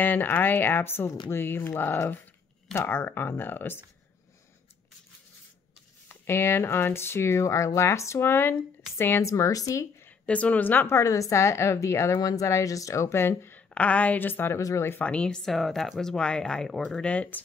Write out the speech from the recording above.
And I absolutely love the art on those. And on to our last one, Sans Mercy. This one was not part of the set of the other ones that I just opened. I just thought it was really funny, so that was why I ordered it.